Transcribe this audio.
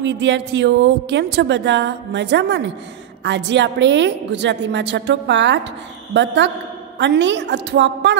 વિદ્યાર્થીઓ, કેમ છો બધા? મજામાં ને? આજે આપણે ગુજરાતીમાં છઠ્ઠો પાઠ બતક અને અથવા પણ.